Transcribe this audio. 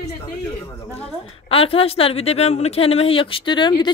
Arkadaşlar bir de ben bunu kendime yakıştırıyorum. Bir de